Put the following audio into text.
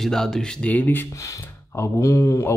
De dados deles, algum.